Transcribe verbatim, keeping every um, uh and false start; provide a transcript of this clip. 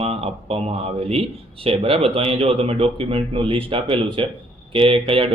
આપવામાં આવેલી છે, બરાબર? તો અહીંયા જો તમે ડોક્યુમેન્ટનું લિસ્ટ આપેલું છે કે કયા.